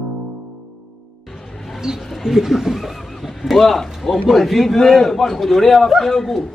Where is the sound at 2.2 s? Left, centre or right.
Centre.